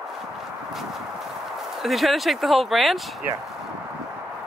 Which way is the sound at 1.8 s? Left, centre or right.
Centre.